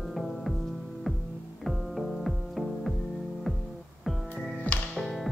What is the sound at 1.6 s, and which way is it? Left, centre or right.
Music, centre.